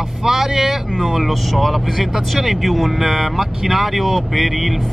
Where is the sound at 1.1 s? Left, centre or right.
Centre.